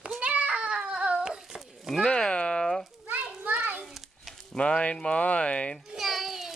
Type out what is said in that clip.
No. No. Mine, mine. Mine, mine. No.